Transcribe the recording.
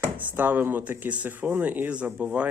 Ставимо такі сифони і забиваємо.